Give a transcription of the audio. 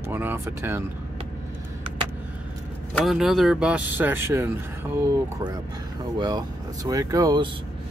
One off of 10. Another bus session. Oh crap. Oh well, that's the way it goes.